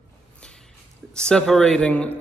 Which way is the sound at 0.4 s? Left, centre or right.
Centre.